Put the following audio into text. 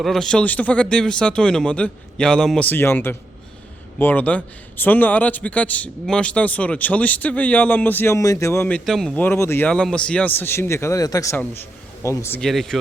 Araç çalıştı fakat devir saati oynamadı. Yağlanması yandı bu arada. Sonra araç birkaç marştan sonra çalıştı ve yağlanması yanmaya devam etti ama bu arabada yağlanması yansa şimdiye kadar yatak sarmış olması gerekiyor.